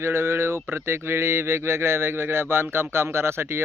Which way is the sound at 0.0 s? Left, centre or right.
Right.